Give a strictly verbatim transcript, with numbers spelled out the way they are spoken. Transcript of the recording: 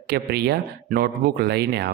કે પ્રિયા, નોટબુક લઈને આવ.